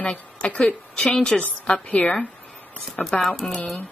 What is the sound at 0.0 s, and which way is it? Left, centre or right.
A woman's voice, left.